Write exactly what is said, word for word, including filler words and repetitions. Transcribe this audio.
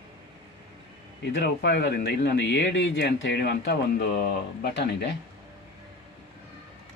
ಇದರ ಉಪಯೋಗದಿಂದ ಇಲ್ಲಿ ಒಂದು A D J ಅಂತ ಹೇಳುವಂಥ ಒಂದು ಬಟನ್ ಇದೆ.